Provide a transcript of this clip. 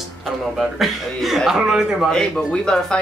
I don't know about her. I don't know anything about her. Hey, but we about to find.